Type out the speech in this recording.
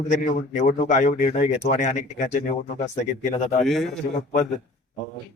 कुठेतरी निवडणूक आयोग निर्णय घेतो आणि अनेक ठिकाणच्या निवडणुका स्थगित केल्या जातात. नगरसेवक पद.